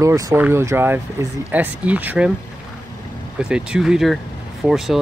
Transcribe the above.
Doors four-wheel drive is the SE trim with a 2-liter 4-cylinder.